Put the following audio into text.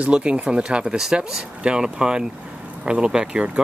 Looking from the top of the steps down upon our little backyard garden.